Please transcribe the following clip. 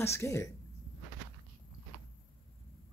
Scared.